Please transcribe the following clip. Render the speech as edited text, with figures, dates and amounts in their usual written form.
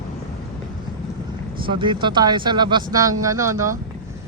So dito tayo sa labas ng ano, no?